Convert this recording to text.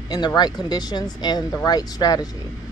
in the right conditions and the right strategy.